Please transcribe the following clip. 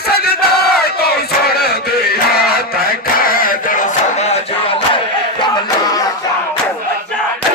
سجدہ توں سݨدی ہاں، تیں قیدݨ سمجھ الائی کملا۔